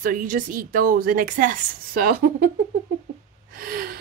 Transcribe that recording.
So you just eat those in excess. So.